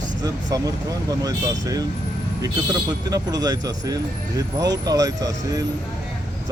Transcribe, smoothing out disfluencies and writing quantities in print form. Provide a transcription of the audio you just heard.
जर सामर्थ्यवान बनवायचा असेल, एकत्र पद्धतीनं पुढं जायचं असेल, भेदभाव टाळायचा असेल.